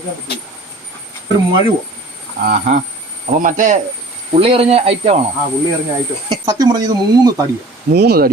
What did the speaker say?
ഒരു മഴുവോ. ആഹാ, അപ്പൊ മറ്റേ പുള്ളി എറിഞ്ഞ ഐറ്റം ആണോ? ആ, പുള്ളി എറിഞ്ഞ ഐറ്റം. സത്യം പറഞ്ഞ ഇത് 3 തടിയാ. 3 തടി.